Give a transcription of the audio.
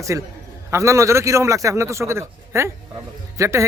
লাগছিল আপনার নজরে কীরকম লাগছে? আপনার তো চোখে হ্যাঁ, ফ্ল্যাগটা।